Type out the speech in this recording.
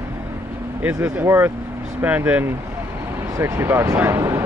Is this worth spending 60 bucks on?